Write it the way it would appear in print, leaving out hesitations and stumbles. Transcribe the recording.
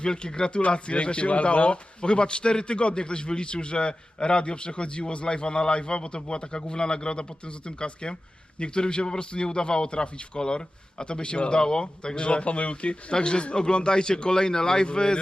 Wielkie gratulacje, Dzięki że się bardzo. Udało. Bo chyba 4 tygodnie ktoś wyliczył, że radio przechodziło z live'a na live'a, bo to była taka główna nagroda pod tym złotym kaskiem. Niektórym się po prostu nie udawało trafić w kolor, a to by się udało. Mimo pomyłki. Także oglądajcie kolejne live'y.